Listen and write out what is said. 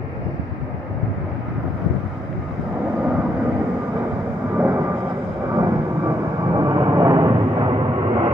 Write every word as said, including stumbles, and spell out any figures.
(no speech)